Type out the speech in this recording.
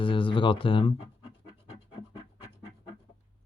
Ze zwrotem.